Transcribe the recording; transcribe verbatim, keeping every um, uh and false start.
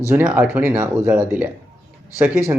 जुन्या आठवणींना उजाळा दिल्या. सखी.